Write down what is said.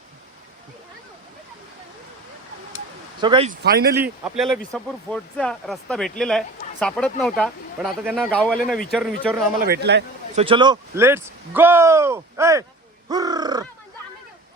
So guys, finally आपल्याला विसापूर फोर्टचा रस्ता भेटलेला आहे. सापडत नव्हता, पण आता त्यांना गाववाल्यांना विचारून विचारून आम्हाला भेटलाय. सो चलो, let's go.